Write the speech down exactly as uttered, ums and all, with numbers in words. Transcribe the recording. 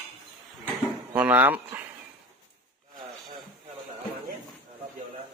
หม้อน้ำ ถ้าถ้าถ้ามันหนาประมาณเนี้ยรอบเดียวนะ